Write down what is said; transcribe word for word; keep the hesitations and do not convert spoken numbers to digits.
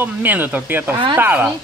Comiendo tortilla tostada. Ah, sí.